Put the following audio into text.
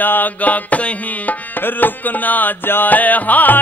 जागा कहीं रुक ना जाए।